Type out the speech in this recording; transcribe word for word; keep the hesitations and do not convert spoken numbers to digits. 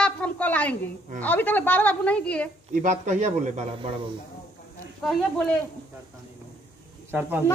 आप हम कल आएंगे। अभी तक बारह बाबू नहीं गए। ये बात कहिया बोले बाला बड़ा बाबू? कहिए बोले चार पाँच।